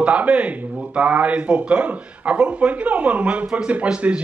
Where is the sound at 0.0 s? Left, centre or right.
Right.